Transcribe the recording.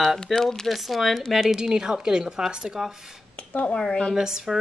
Build this one. Maddie, do you need help getting the plastic off? Don't worry. On this first?